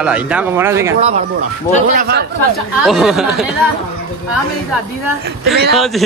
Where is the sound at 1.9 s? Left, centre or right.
Right.